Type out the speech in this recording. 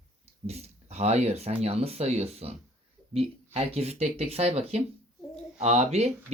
Hayır, sen yanlış sayıyorsun. Bir herkesi tek tek say bakayım. Abi.